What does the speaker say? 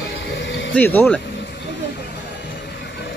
自己走了。